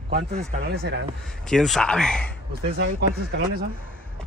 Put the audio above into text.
¿Cuántos escalones serán? ¿Quién sabe? ¿Ustedes saben cuántos escalones son?